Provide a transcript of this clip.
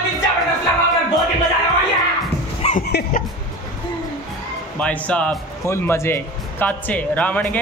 जबरदस्त लगा, बहुत ही मजा आया भाई साहब, फुल मजे। काचे रावण के।